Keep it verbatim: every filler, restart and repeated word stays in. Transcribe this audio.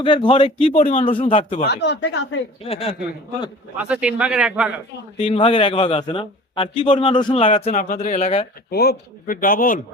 কৃষকের ঘরে কি পরিমাণ রসুন থাকতে পারে? আছে তিন ভাগের এক ভাগ। তিন ভাগের এক ভাগ আছে না? আর কি পরিমাণ রসুন লাগাচ্ছেন আপনাদের এলাকায়? ও ডবল।